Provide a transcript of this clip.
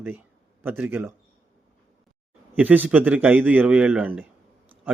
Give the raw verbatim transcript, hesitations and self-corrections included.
పత్రికలో ఎఫెసీ పత్రిక ఐదు ఇరవై ఏళ్ళు అండి.